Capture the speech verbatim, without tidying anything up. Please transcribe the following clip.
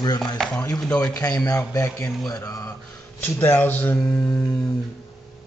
Real nice phone, even though it came out back in what, uh, two thousand.